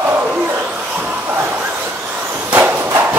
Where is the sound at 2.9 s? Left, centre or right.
Right.